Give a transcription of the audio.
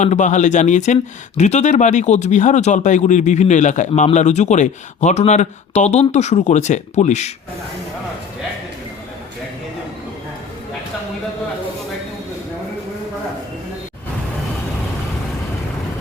বাহালে জানিয়েছেন, ধৃতদের বাড়ি কোচবিহার ও জলপাইগুড়ির বিভিন্ন এলাকায়। মামলা রুজু করে ঘটনার তদন্ত শুরু করেছে পুলিশ।